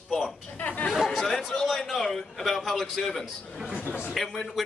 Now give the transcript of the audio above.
Bond. So that's all I know about public servants. And when